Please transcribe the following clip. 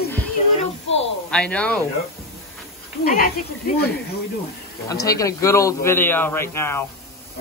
Beautiful. I know. Yep. I gotta take some pictures. How are we doing? I'm taking a good old video right now.